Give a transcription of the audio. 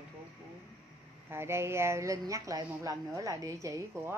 Rồi đây Linh nhắc lại một lần nữa là địa chỉ của.